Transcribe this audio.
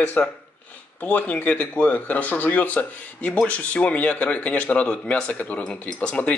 Плотненькое такое, хорошо жуется. И больше всего меня, конечно, радует мясо, которое внутри. Посмотрите.